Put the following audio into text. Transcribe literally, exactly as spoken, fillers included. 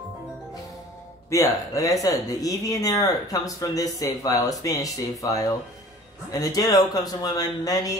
But yeah, like I said, the Eevee in there comes from this save file, a Spanish save file. And the Ditto comes from one of my many